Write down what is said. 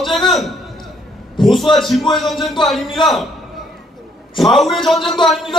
전쟁은 보수와 진보의 전쟁도 아닙니다. 좌우의 전쟁도 아닙니다.